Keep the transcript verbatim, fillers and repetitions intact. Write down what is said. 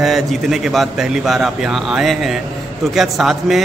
है, जीतने के बाद पहली बार आप यहाँ आए हैं, तो क्या साथ में?